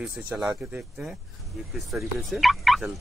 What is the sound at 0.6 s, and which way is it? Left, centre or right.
Speech, centre.